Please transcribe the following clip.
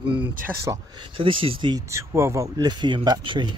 Tesla. So this is the 12 volt lithium battery.